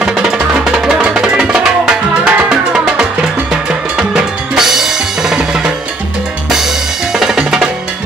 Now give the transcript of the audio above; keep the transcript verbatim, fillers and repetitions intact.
A Francisco Arena.